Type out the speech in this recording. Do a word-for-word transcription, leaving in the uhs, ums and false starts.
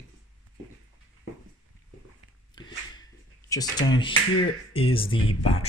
Just down here is the battery.